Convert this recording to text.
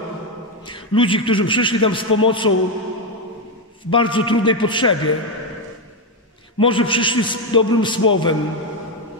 Ludzi, którzy przyszli nam z pomocą w bardzo trudnej potrzebie. Może przyszli z dobrym słowem.